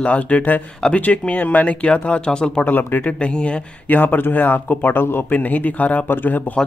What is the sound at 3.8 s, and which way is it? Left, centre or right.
Speech, left.